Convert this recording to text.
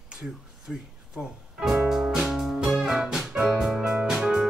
2, 3, 4.